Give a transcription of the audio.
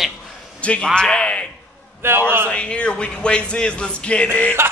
Jiggy Jag. Now, Mars ain't here. Wicked Ways is. Let's get it.